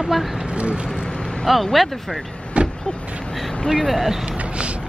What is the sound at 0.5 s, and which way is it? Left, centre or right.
Speech, right.